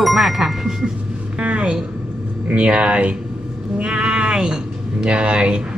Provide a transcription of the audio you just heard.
มากค่ะ ง่าย ง่าย ง่าย ง่าย.